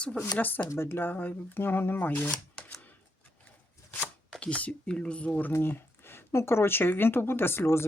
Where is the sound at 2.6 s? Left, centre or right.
Centre.